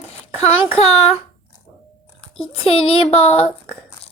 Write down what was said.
Kanka. İçeri bak.